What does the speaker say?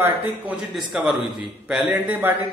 कौन सी डिस्कवर हुई थी? पहले एंटीबायोटिक।